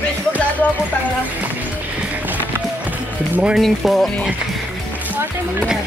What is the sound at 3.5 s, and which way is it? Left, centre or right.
Speech, centre.